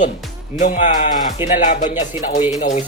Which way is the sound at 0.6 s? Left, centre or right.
Left.